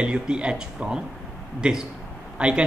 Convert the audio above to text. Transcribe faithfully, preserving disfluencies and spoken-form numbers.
Value of the h from this. I can.